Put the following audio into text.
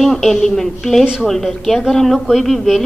Element place holder कि अगर हम लोग कोई भी वैल्यू।